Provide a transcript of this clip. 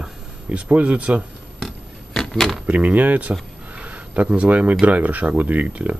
Используется, применяется так называемый драйвер шагового двигателя.